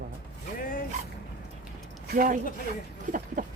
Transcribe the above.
야, 이거 크다, 크다.